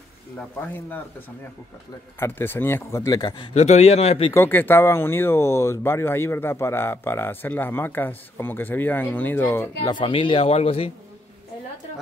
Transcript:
La página Artesanías Cuscatleca. Artesanías Cuscatleca. El otro día nos explicó que estaban unidos varios ahí, ¿verdad? Para hacer las hamacas, como que se habían unido la familia o algo así. El otro.